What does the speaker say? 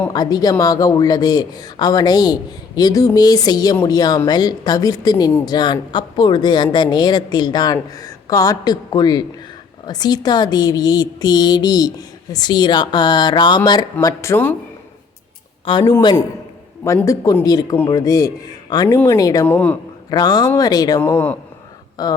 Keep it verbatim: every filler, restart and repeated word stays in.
அதிகமாக உள்ளது. அவனை எதுவுமே செய்ய முடியாமல் தவிர்த்து நின்றான். அப்பொழுது அந்த நேரத்தில்தான் காட்டுக்குள் சீதாதேவியை தேடி ஸ்ரீ ரா ராமர் மற்றும் அனுமன் வந்து கொண்டிருக்கும் பொழுது அனுமனிடமும் ராமரிடமும்.